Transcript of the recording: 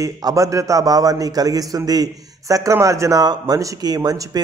అభద్రతా భావాన్ని కలిగిస్తుంది. సక్రమార్జన మనిషికి మంచి పేరు.